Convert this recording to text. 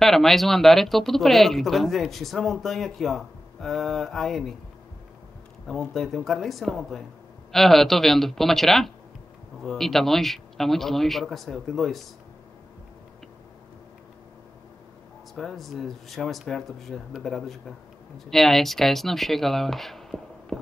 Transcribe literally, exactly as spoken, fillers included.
Cara, mais um andar é topo do prédio, Tô vendo, tô vendo então. gente. Em cima da montanha aqui, ó. Uh, A N. Na montanha. Tem um cara lá em cima da montanha. Aham, tô vendo. Vamos atirar? Vamos. Ih, tá longe. Tá muito longe. agora, Agora o cara saiu. Tem dois. Espera chegar mais perto de, da beirada de cá. É, a S K S não chega lá, eu acho.